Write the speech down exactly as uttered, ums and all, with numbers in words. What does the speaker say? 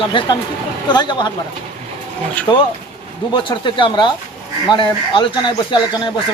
Vest আমি কি- কোথায় যাবো হাত বাড়াতে? তো দু বছর থেকে আমরা মানে আলোচনায় বসে আলোচনায় বসে।